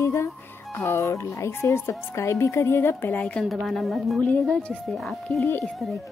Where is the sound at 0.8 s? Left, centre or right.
Left.